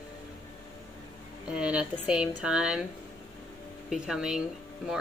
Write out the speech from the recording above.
And at the same time, becoming more